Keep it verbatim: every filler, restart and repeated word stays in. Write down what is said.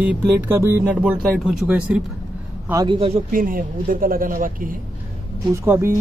Plate का भी nut bolt tight हो चुका है, सिर्फ आगे का जो पिन है उधर का लगाना बाकी है, उसको अभी।